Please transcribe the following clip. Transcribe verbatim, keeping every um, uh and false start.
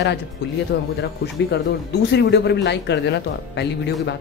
आज होली है तो हमको जरा खुश भी कर दो और दूसरी वीडियो पर भी लाइक कर देना। तो पहली वीडियो की बात।